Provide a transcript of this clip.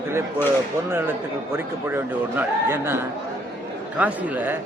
பொன்னு எழுத்துக்கள் பொறிக்கப்பட வேண்டிய ஒரு நாள். ஏன்னா காசியில்